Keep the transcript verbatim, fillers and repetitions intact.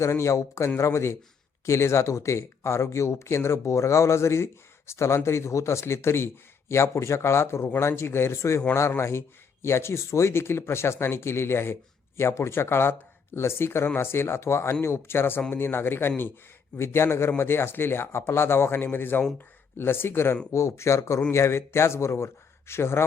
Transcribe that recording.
या उपकेंद्रामध्ये केले जात होते. आरोग्य उपकेंद्र बोरगावला जरी स्थलांतरित होत असले तरी यापुढच्या काळात रुग्णांची गैरसोय होणार नाही याची सोय देखील प्रशासनाने केलेली आहे. यापुढच्या काळात लसीकरण असेल अथवा अन्य उपचारासंबंधी नागरिकांनी विद्यानगरमध्ये असलेल्या आपला दवाखान्यामध्ये जाऊन लसीकरण व उपचार करून घ्यावेत. त्याचबरोबर शहरा.